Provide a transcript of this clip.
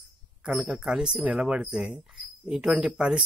కనుక కలిసి నిలబడితే ఇటువంటి పరిస్థితి.